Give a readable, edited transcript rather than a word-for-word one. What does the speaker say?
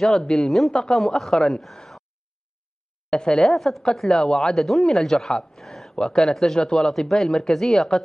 جرت بالمنطقة مؤخرا 3 قتلى وعدد من الجرحى. وكانت لجنة الأطباء المركزية قد